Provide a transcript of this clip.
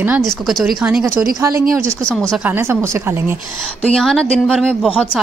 ना, जिसको कचौरी खानी है कचौरी खा लेंगे और जिसको समोसा खाना है समोसे खा लेंगे। तो यहाँ ना दिन भर में बहुत सारे।